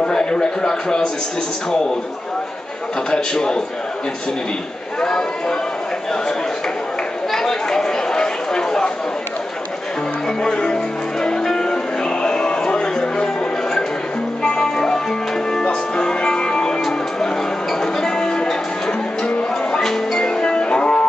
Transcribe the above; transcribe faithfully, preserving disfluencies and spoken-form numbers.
Brand new record across this, this is called Perpetual Infinity.